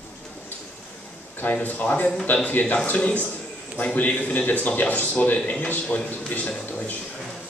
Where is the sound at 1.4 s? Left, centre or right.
Left.